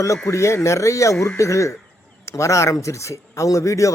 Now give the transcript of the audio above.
சொல்லக்கூடிய நிறைய உருட்டுகள் வர ஆரம்பிச்சிருச்சு. அவங்க வீடியோ.